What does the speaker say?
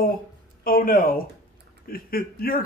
Oh no. You're